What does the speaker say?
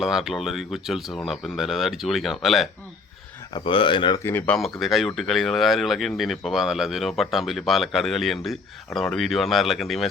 നാട്ടിലുള്ളൊരു കൊച്ചുത്സവമാണ്. അപ്പോൾ എന്തായാലും അത് അടിച്ചു പൊളിക്കണം അല്ലേ? അപ്പോൾ അതിനിടയ്ക്ക് ഇനിയിപ്പോൾ നമുക്ക് കൈകൊട്ടി കളികൾ കാര്യങ്ങളൊക്കെ ഉണ്ട്. ഇനിയിപ്പോൾ 14-ാം തീയതി പട്ടാമ്പിയിൽ പാലക്കാട് കളിയുണ്ട്. അവിടെ നമ്മുടെ വീഡിയോ കാണാൻ ആരെല്ലാം ഉണ്ടെങ്കിൽ.